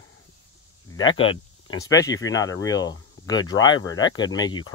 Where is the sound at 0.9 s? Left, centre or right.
Centre.